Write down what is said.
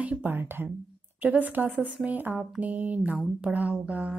ही part है। Previous classes में आपने नाउन पढ़ा होगा,